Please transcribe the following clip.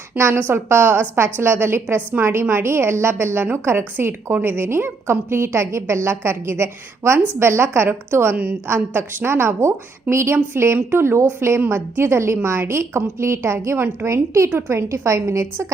ನಾನು ಸ್ವಲ್ಪ ಸ್ಪ್ಯಾಚುಲಾದಲ್ಲಿ ಪ್ರೆಸ್ ಮಾಡಿ ಮಾಡಿ ಎಲ್ಲ ಬೆಲ್ಲನೂ ಕರಗಿಸಿ ಇಟ್ಕೊಂಡಿದ್ದೀನಿ. ಕಂಪ್ಲೀಟಾಗಿ ಬೆಲ್ಲ ಕರಗಿದೆ. ಒನ್ಸ್ ಬೆಲ್ಲ ಕರಗ್ತು ಅಂದ ತಕ್ಷಣ ನಾವು medium flame to low flame ಮಧ್ಯದಲ್ಲಿ ಮಾಡಿ ಕಂಪ್ಲೀಟಾಗಿ ಒಂದು 20 to 25 minutes.